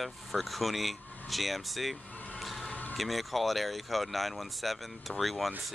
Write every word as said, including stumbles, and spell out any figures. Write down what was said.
For Cooney G M C. Give me a call at area code nine one seven, three one six.